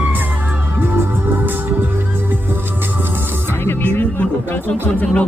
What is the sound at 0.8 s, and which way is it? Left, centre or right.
Music, right.